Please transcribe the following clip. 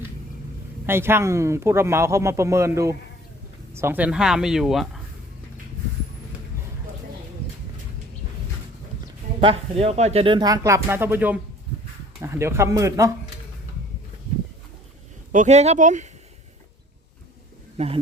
ให้ช่างผู้รับเหมาเขามาประเมินดู 250,000ไม่อยู่อะ ไปเดี๋ยวก็จะเดินทางกลับนะท่านผู้ชม นะเดี๋ยวค่ำมืดเนาะ โอเคครับผม นะ